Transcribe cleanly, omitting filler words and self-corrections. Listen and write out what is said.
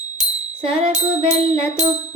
ಸರಕು ಬೆಲ್ಲ ತುಪ್ಪ.